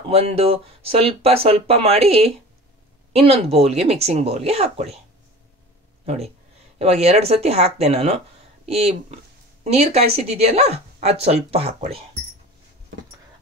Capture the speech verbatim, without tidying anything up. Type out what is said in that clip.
ಒಂದು ಸ್ವಲ್ಪ ಸ್ವಲ್ಪ ಮಾಡಿ ಇನ್ನೊಂದು ಬೌಲ್ಗೆ, ಮಿಕ್ಸಿಂಗ್ ಬೌಲ್ಗೆ ಹಾಕ್ಕೊಳ್ಳಿ. ನೋಡಿ, ಇವಾಗ ಎರಡು ಸತಿ ಹಾಕಿದೆ ನಾನು. ಈ ನೀರು ಕಾಯಿಸಿದ್ದಿದೆಯಲ್ಲ, ಅದು ಸ್ವಲ್ಪ ಹಾಕ್ಕೊಳ್ಳಿ.